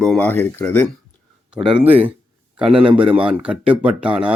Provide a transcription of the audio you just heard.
இருக்கிறது. தொடர்ந்து கண்ணனம்பெருமான் கட்டுப்பட்டானா.